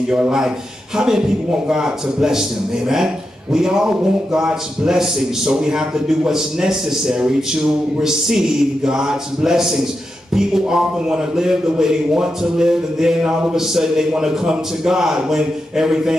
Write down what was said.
Your life. How many people want God to bless them? Amen. We all want God's blessings, so we have to do what's necessary to receive God's blessings. People often want to live the way they want to live, and then all of a sudden they want to come to God when everything